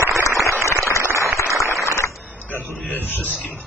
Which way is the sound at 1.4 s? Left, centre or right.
Left.